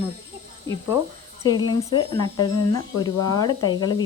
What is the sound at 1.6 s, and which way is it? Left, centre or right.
Speech, centre.